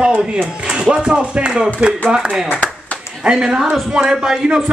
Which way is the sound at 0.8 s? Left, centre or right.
Centre.